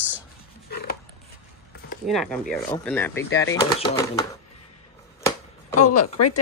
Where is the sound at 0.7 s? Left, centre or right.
Left.